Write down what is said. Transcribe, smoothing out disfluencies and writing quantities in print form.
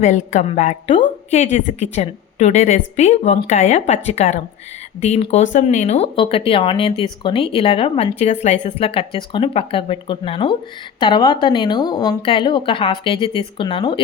Welcome back to KGC kitchen. Today recipe వంకాయ పచ్చికారం. దీనికోసం నేను ఒకటి ఆనియన్ తీసుకొని ఇలాగా మంచిగా స్లైసెస్లా కట్ చేసుకొని పక్కకు పెట్టుకుంటున్నాను. తర్వాత నేను వంకాయలు ఒక హాఫ్ కేజీ తీసుకున్నాను.